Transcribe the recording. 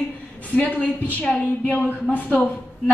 Светлые печали и белых мостов.